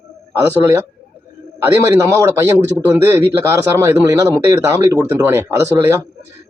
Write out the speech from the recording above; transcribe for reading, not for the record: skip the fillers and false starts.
அதை சொல்லலையா? அதே மாதிரி இந்த அம்மாவோட பையன் குடிச்சு விட்டு வந்து வீட்டில் காரசாரமாக எதுவும் இல்லைன்னா அந்த முட்டையை எடுத்து ஆம்லேட் போட்டு தின்றுவானே, அதை சொல்லலையா?